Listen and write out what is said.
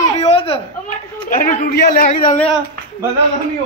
ٹوٹی اودھر۔ ایہنوں ٹوٹیاں لے کے چلدے آں، بندہ زخمی ہو۔